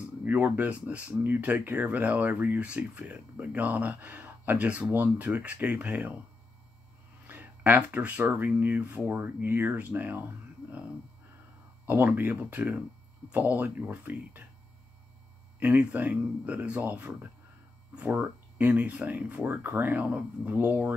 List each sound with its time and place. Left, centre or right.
0.0 s speech: centre
7.2 s speech: right
11.8 s speech: right
15.6 s speech: right